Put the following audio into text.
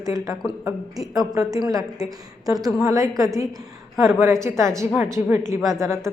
तेल टाकून अगदी अप्रतिम लागते. तर तुम्हालाही कधी हरभऱ्याची ताजी भाजी भेटली बाजारात तर.